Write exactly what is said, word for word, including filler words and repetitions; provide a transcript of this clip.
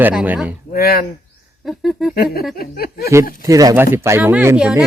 อนมื้อนี้ แม่น คิดที่แรกว่าสิไปหมองอื่นพุ่นนี่